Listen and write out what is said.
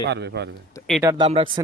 পারবে পারবে। তো এটার দাম রাখছেন।